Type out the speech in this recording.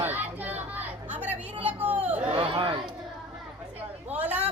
అమర వీరులకు. బోలా.